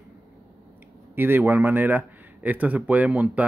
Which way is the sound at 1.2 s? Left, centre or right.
Right.